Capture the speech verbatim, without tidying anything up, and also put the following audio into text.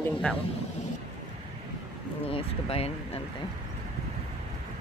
Din tao. Yes, kabayan natin.